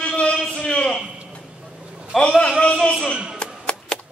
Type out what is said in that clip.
Duygularımı sunuyorum. Allah razı olsun.